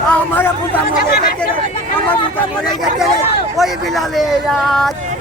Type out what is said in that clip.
আমার পুতা মরে গেছে রে, আমার পুতা মরে গেছে রে, ওই বিলালে আজ।